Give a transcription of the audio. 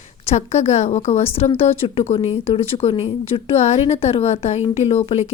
చక్కగా ఒక వస్త్రంతో చుట్టుకొని తుడుచుకొని జుట్టు ఆరిన తర్వాత ఇంటి లోపలికి.